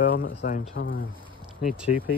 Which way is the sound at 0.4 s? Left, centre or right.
Left.